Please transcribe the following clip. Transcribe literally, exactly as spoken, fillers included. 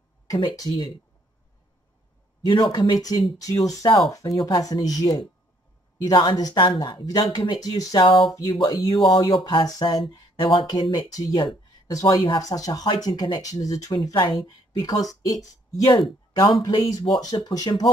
commit to you. You're not committing to yourself, and your person is you. You don't understand that. If you don't commit to yourself, you, you are your person. They won't commit to you. That's why you have such a heightened connection as a twin flame, because it's you. Go and please watch the push and pull.